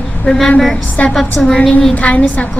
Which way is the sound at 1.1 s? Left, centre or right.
Centre.